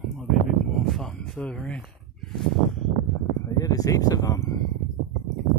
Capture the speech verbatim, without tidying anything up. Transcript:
Might be a bit more fun further in. But yeah, there's heaps of them.